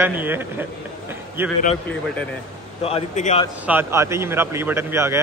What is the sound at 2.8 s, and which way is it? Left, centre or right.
Speech, left.